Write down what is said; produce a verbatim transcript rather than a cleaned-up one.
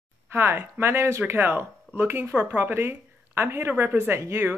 Hi, my name is Raquel. Looking for a property? I'm here to represent you.